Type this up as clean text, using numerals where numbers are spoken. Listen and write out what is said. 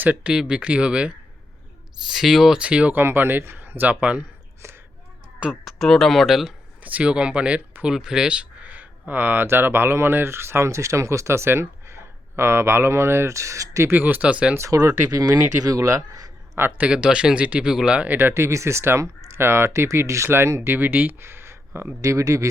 সেটটি বিক্রি হবে সিও কোম্পানির, জাপান টোয়োটা মডেল, সিও কোম্পানির, ফুল ফ্রেশ। যারা ভালো মানের সাউন্ড সিস্টেম খুঁজতেছেন, ভালো মানের টিপি খুঁজতেছেন, ছোটো টিপি, মিনি টিপিগুলা, 8 থেকে 10 ইঞ্চি টিপিগুলা, এটা TV system, TV, dish line, DVD.